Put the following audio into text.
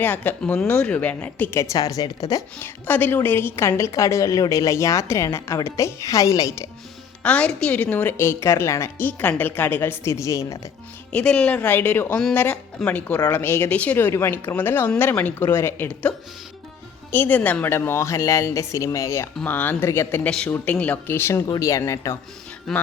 ഒരാൾക്ക് 300 രൂപയാണ് ticket charge എടുത്തത്. അപ്പോൾ അതിലൂടെ ഈ കണ്ടൽക്കാടുകളിലൂടെയുള്ള യാത്രയാണ് അവിടുത്തെ ഹൈലൈറ്റ്. 1100 ഏക്കറിലാണ് ഈ കണ്ടൽക്കാടുകൾ സ്ഥിതി ചെയ്യുന്നത്. ഇതിലുള്ള റൈഡ് ഒരു 1.5 മണിക്കൂറോളം, ഏകദേശം ഒരു മണിക്കൂർ മുതൽ 1.5 മണിക്കൂർ വരെ എടുത്തു. ഇത് നമ്മുടെ മോഹൻലാലിന്റെ സിനിമയായ മാന്ത്രികത്തിന്റെ ഷൂട്ടിംഗ് ലൊക്കേഷൻ കൂടിയാണ് കേട്ടോ.